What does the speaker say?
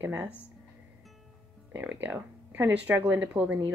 A mess. There we go. Kind of struggling to pull the needle.